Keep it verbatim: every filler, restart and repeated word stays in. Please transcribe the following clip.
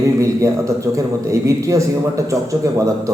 মিল গিয়া, অর্থাৎ চোখের মধ্যে এই ভিট্রিয়াস হিউমারটা চকচকে পদার্থ।